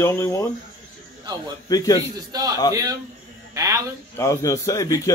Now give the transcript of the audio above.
Only one? Oh, well, because he's the start. Him, Allen. I was going to say, because.